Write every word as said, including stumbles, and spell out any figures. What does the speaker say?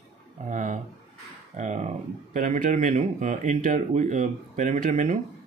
Uh, uh, parameter menu, uh, enter uh, parameter menu.